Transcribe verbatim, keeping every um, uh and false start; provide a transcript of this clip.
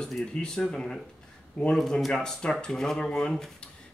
The adhesive, and it, one of them got stuck to another one.